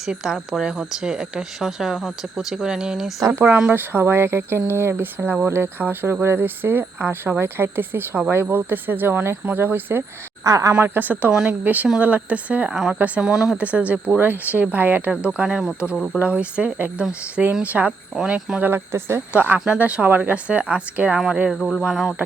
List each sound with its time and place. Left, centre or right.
0.0 s speech: centre
3.2 s speech: right
10.4 s a woman's voice: right
10.8 s speech: right
11.3 s speech: centre
11.6 s speech: right
13.3 s speech: centre
13.6 s speech: centre
18.6 s speech: right
19.5 s speech: centre
21.5 s speech: centre